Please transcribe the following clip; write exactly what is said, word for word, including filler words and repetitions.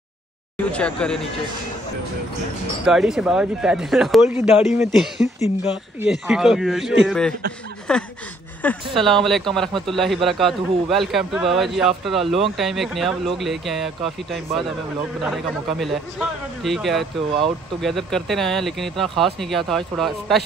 View check करें नीचे। गाड़ी से बाबा जी पैदल और की दाढ़ी में तीन तीन का ये। अस्सलाम वालेकुम रहमतुल्लाहि वबरकातुहू, welcome to Baba ji. After a long time एक नया व्लॉग लेके आए हैं। काफ़ी टाइम बाद हमें व्लॉग बनाने का मौका मिला है, ठीक है। तो आउट टुगेदर करते रहे हैं लेकिन इतना ख़ास नहीं किया था, आज थोड़ा स्पेशल।